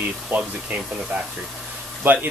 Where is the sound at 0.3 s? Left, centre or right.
Right.